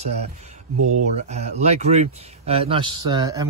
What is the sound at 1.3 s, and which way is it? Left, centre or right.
Speech, right.